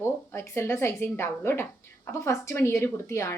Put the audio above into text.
അപ്പോൾ എക്സലിന്റെ സൈസേ ഉണ്ടാവുള്ളൂ കേട്ടോ. അപ്പോൾ ഫസ്റ്റ് വൺ ഈ ഒരു കുർത്തിയാണ്.